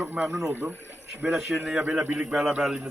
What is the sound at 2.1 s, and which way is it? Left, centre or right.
Speech, right.